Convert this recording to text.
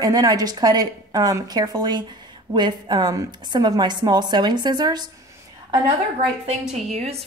And then I just cut it carefully with some of my small sewing scissors. Another great thing to use